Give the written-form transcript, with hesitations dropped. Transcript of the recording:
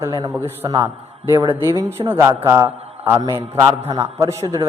నేను ముగిస్తున్నాను. దేవుడు దీవించునుగాక. ఆమేన్. ప్రార్థన. పరిశుద్ధుడు.